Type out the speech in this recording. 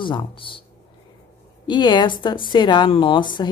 Altos. E esta será a nossa